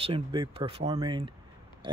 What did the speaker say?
Seem to be performing.